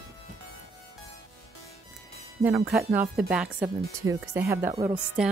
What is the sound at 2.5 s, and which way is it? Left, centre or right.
Speech, centre.